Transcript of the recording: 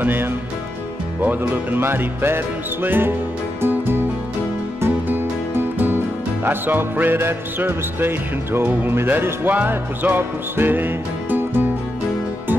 In. Boy, they're looking mighty fat and slick. I saw Fred at the service station, told me that his wife was awful sick.